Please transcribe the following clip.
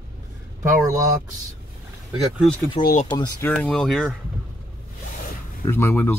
Power locks. They got cruise control up on the steering wheel here. Here's my windows.